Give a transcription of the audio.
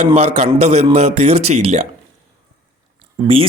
കണ്ടതെന്ന് തീർച്ചയില്ല.